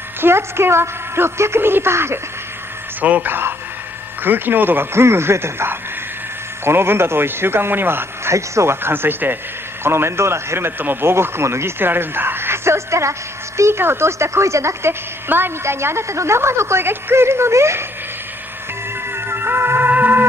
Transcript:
気圧計は600ミリバール。そうか、空気濃度がぐんぐん増えてるんだ。この分だと1週間後には大気層が完成して、この面倒なヘルメットも防護服も脱ぎ捨てられるんだ。そうしたらスピーカーを通した声じゃなくて、前みたいにあなたの生の声が聞こえるのね。